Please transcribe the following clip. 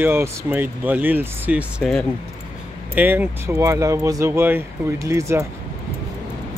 Videos made by Lil Sis and Ant while I was away with Lisa.